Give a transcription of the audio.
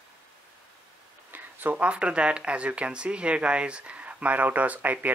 So after that, as you can see here guys, my router's IP